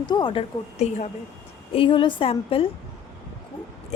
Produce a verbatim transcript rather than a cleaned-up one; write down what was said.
Order করতেই হবে। এই হলো স্যাম্পল।